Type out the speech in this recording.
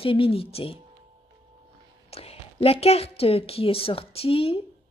Féminité. La carte qui est sortie